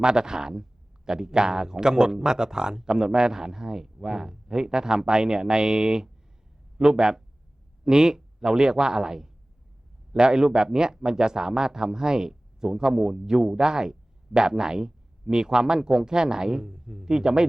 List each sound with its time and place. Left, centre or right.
0.0 s speech: right